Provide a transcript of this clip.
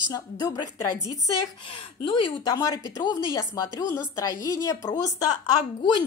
В добрых традициях. Ну и у Тамары Петровны, я смотрю, настроение просто огонь.